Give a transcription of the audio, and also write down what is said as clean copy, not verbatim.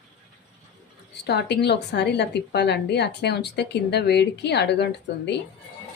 స్టార్టింగ్లో ఒకసారి ఇలా తిప్పాలండి, అట్లే ఉంచితే కింద వేడికి అడుగంటుతుంది.